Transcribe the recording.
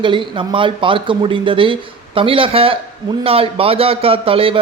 நம்மால் பார்க்க முடிந்தது. தமிழக முன்னாள் பாஜக தலைவர்.